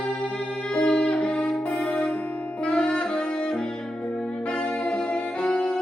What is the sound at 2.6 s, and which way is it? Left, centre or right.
Music, left.